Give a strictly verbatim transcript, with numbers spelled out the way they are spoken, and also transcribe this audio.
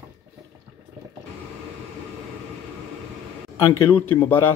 Anche l'ultimo barattolo.